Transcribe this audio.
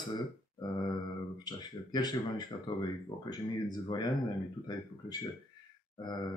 W czasie I wojny światowej, w okresie międzywojennym i tutaj w okresie